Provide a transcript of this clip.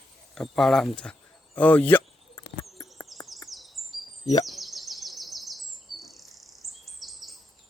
पाडा आमचा. ओ य या.